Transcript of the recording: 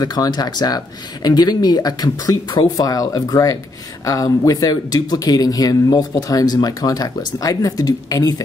The Contacts app and giving me a complete profile of Greg without duplicating him multiple times in my contact list. And I didn't have to do anything.